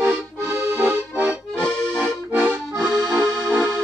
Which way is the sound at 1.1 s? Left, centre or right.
Centre.